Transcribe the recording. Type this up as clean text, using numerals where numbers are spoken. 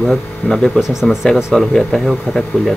लगभग 90% समस्या का सॉल्व हो जाता है और खाता खुल जाता है।